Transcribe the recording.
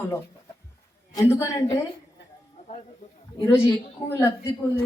ఎందుకనంటే ఈరోజు ఎక్కువ లబ్ధి పొంది.